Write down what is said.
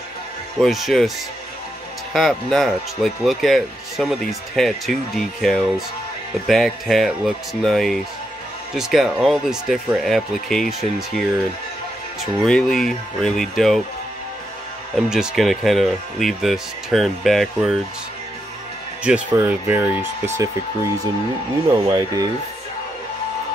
was just top notch. Like, look at some of these tattoo decals. The back tat looks nice. Just got all this different applications here, and it's really, really dope. I'm just going to kind of leave this turned backwards just for a very specific reason. You know why, Dave.